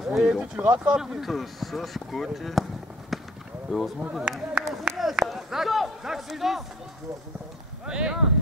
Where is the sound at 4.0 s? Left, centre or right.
Centre.